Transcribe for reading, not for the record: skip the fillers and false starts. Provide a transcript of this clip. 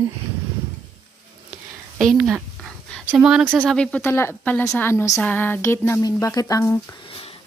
Ayun nga. Sa mga nagsasabi po pala sa ano, sa gate namin, bakit ang